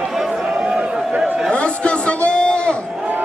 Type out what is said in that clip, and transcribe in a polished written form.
Est-ce que ça va?